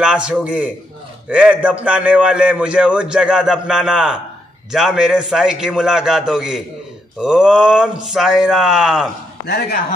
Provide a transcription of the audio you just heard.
लाश होगी। ए दफनाने वाले, मुझे उस जगह दफनाना जहाँ मेरे साई की मुलाकात होगी। ओम साई राम। झालं का?